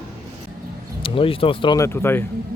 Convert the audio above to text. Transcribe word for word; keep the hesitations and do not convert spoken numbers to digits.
No i w tą stronę tutaj.